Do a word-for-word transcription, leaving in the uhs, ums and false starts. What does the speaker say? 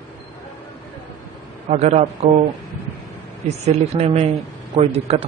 अगर आपको इससे लिखने में कोई दिक्कत।